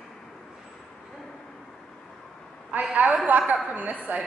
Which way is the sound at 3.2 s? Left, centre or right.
Right.